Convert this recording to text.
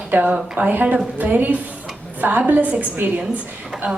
I had a very fabulous experience.